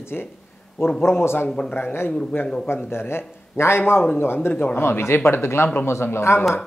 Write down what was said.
ஒரு promo song பண்ணுறாங்க, இவர் போய் அங்கே உட்காந்துட்டாரு. நியாயமாக அவர் இங்கே வந்திருக்க வேணாம். ஆமாம், விஜய் படத்துக்குலாம் ப்ரோமோ சாங்ல. ஆமாம்.